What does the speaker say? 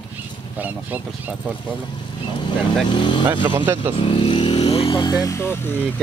Para nosotros, para todo el pueblo, ¿no? Perfecto. Maestro, ¿contentos? Muy contentos y que